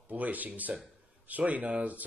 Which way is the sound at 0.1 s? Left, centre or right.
Right.